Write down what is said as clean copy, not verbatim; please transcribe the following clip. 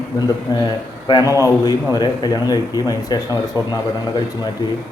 പ്രേമമാവുകയും അവരെ കല്യാണം കഴിക്കുകയും അതിനുശേഷം അവരെ സ്വർണ്ണാഭരണങ്ങളൊക്കെ അടിച്ചു മാറ്റുകയും.